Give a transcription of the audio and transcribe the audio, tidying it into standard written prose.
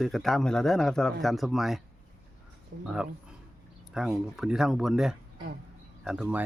ซื้อกระตามให้เราเด้อนะครับสำหรับอาจารย์สมหมาย นะครับ ทางเพิ่นอยู่ทางอุบลเด้อ ค่ะ อาจารย์สมหมาย